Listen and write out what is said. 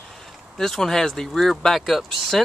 This one has the rear backup sensor.